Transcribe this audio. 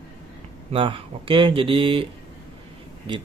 Nah, oke, jadi gitu.